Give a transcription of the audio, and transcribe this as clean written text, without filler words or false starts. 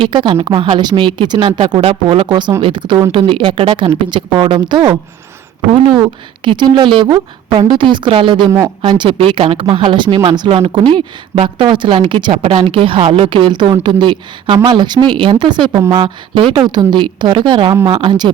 ఇక కనక మహాలక్ష్మి కిచెన్ అంతా కూడా పూల కోసం వెతుకుతూ ఉంటుంది. ఎక్కడా కనిపించకపోవడంతో పూలు కిచెన్లో లేవు, పండు తీసుకురాలేదేమో అని చెప్పి కనక మహాలక్ష్మి మనసులో అనుకుని భక్తవత్సలానికి చెప్పడానికి హాల్లోకి వెళ్తూ ఉంటుంది. అమ్మా లక్ష్మి, ఎంతసేపు అమ్మా, లేట్ అవుతుంది, త్వరగా రామ్మా అని చెప్పి.